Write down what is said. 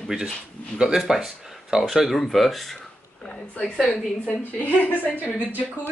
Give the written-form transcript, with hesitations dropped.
We got this place. So I'll show you the room first. Yeah, it's like 17th century with jacuzzi.